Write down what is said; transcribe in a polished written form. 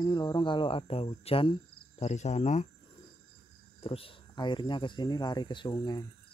Ini lorong kalau ada hujan dari sana, terus airnya ke sini lari ke sungai.